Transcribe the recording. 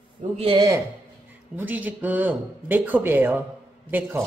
여기에 물이 지금 4컵이에요. 4컵.